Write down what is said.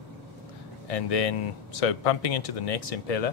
And then, so pumping into the next impeller.